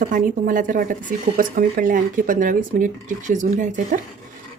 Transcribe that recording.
पाणी तुम्हाला जर वाटत असेल खूपच कमी पडले, आणखी 15-20 मिनिट चीक शिजवून घ्यायचं आहे तर.